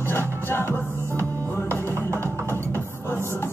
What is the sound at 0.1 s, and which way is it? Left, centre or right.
Music, left.